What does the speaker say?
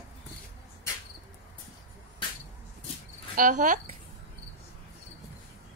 A hook.